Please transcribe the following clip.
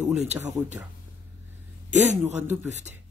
Uleen cafaquu jira. Eenyu kan dubbifte?